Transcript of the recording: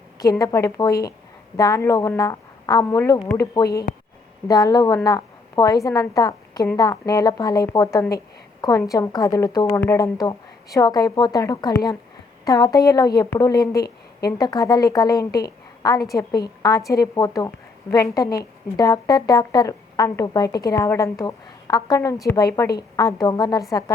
కింద పడిపోయి దానిలో ఉన్న ఆ ముళ్ళు ఊడిపోయి దానిలో ఉన్న పాయిజన్ అంతా కింద నేలపాలైపోతుంది. కొంచెం కదులుతూ ఉండడంతో షాక్ అయిపోతాడు కళ్యాణ్. తాతయ్యలో ఎప్పుడూ లేనిది ఇంత కదలికలేంటి అని చెప్పి ఆశ్చర్యపోతూ వెంటనే డాక్టర్ డాక్టర్ అంటూ బయటికి రావడంతో అక్కడి నుంచి భయపడి ఆ దొంగ నర్స్ అక్కడ.